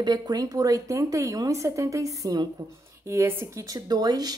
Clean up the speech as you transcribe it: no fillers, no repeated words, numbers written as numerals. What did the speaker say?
BB Cream por R$ 81,75. E esse kit 2